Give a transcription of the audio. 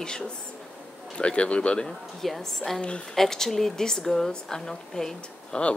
Issues. Like everybody? Yes, and actually these girls are not paid. Ah,